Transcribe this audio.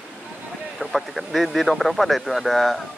Coba pakai di dompet apa ada itu ada.